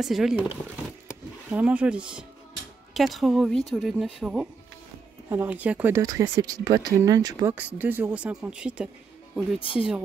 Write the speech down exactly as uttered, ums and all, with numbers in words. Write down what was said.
C'est joli, hein. Vraiment joli. quatre euros huit au lieu de neuf euros. Alors, il y a quoi d'autre? Il y a ces petites boîtes Lunchbox, deux euros cinquante-huit au lieu de six euros.